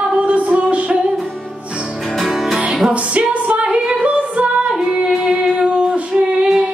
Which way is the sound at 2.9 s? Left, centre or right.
Right.